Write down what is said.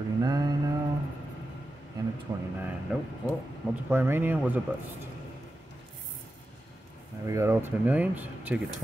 39 now. And a 29. Nope. Well, Multiplier Mania was a bust. Now we got Ultimate Millions, ticket.